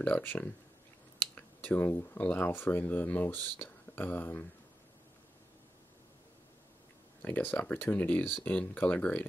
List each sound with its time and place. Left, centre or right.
0.0 s speech: left
7.2 s speech: left